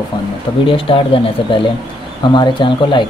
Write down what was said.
Phone में। तो video start करने से पहले हमारे चैनल को लाइक।